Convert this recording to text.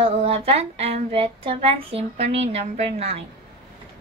11 and Beethoven Symphony No. 9.